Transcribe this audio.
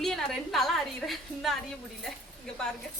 புளியை நான் 2 நாளாக அறிகிறேன், இன்னும் அறிய முடியல. இங்கே பாருங்க.